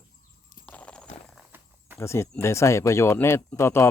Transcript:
ก็สิได้ใช้ประโยชน์ในต่อๆ